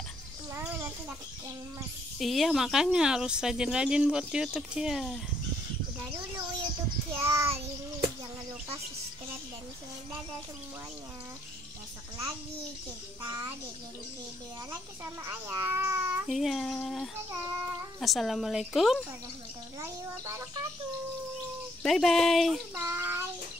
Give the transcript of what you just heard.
Mau nanti dapat yang emas. Iya, makanya harus rajin-rajin buat YouTube, Cia. Udah dulu YouTube Cia hari ini. Jangan lupa subscribe dan share. Dadah semuanya. Besok lagi kita bikin video lagi sama ayah. Iya. Dadah. Assalamualaikum warahmatullahi wabarakatuh. Bye-bye. Bye.